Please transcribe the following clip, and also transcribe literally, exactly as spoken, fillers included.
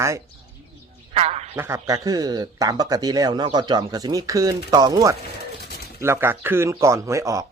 าย ค่ะ นะครับก็คือตามปกติแล้วเนาะก็จอมก็สิมีคืนต่องวด แล้วก็คืนก่อนหวยออก